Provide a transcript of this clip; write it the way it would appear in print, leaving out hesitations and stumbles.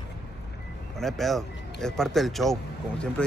No hay pedo, es parte del show, como siempre.